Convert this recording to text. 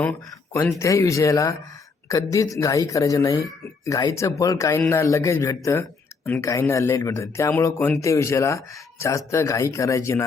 कोणत्याही विषयाला कधीच घाई करायची नाही. घाईचं फळ काहींना लगेच भेटतं आणि काहींना लेट भेटतं. त्यामुळं कोणत्याही विषयाला जास्त घाई करायची नाही.